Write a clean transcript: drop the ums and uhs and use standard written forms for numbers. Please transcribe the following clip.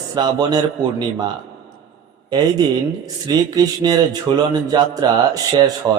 শ্রাবণের পূর্ণিমা। এই দিন শ্রীকৃষ্ণের ঝুলন যাত্রা শেষ হয়।